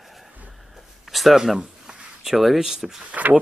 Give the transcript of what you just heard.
В стадном человечестве.